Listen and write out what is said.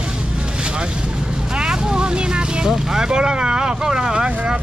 来，来，阿布后面那边。来，无人啊，够人来。